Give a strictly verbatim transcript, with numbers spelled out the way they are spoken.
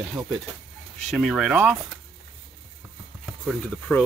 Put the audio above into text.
Help it shimmy right off. According to the pro.